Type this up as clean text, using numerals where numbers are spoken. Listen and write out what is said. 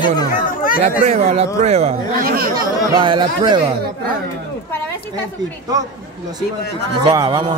La prueba, la prueba. Va, la prueba. Para ver si está suscrito. Va, vamos.